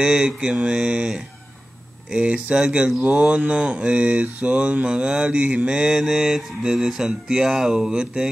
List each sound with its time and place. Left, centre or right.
0.0 s mantra: centre